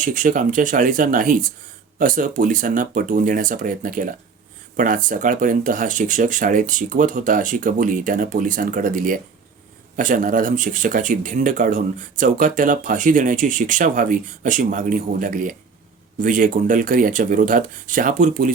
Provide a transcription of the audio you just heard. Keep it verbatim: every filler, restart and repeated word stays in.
शिक्षक आमच्या शाळेचा नाहीच असं पोलिसांना पटवून देण्याचा प्रयत्न केला. पण आज सकाळपर्यंत हा शिक्षक शाळेत शिकवत होता अशी कबुली त्यानं पोलिसांकडे दिली आहे. अशा नराधम शिक्षकाची धिंड काढून चौकात त्याला फाशी देण्याची शिक्षा व्हावी अशी मागणी होऊ लागली आहे. विजय कुंडलकर याच्या विरोधात शहापूर पोलीस.